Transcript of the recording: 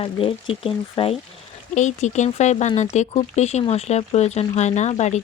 Chicken fry. এই chicken fry বানাতে খুব বেশি মশলার প্রয়োজন হয় না। বাড়িতে।